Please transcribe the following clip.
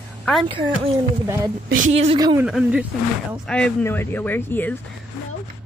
I'm currently under the bed. He is going under somewhere else. I have no idea where he is. No.